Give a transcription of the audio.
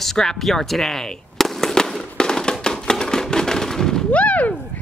Scrapyard today. Woo!